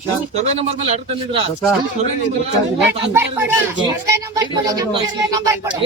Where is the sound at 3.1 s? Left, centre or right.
Centre.